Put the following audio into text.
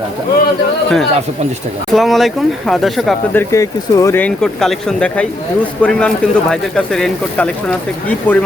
হ্যাঁ। 450 টাকা। আসসালামু আলাইকুম। দর্শক, আপনাদেরকে কিছু রেইনকোট কালেকশন দেখাই। হিউজ পরিমাণ কিন্তু ভাইদের কাছে রেইনকোট কালেকশন আছে। কি পরিমাণ।